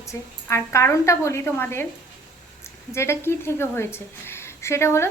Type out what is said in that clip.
আর কারণটা বলি তোমাদের, যেটা কি থেকে হয়েছে, সেটা হলো।